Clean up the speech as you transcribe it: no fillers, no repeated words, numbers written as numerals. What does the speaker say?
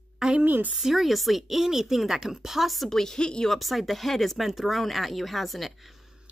I mean, seriously, anything that can possibly hit you upside the head has been thrown at you, hasn't it?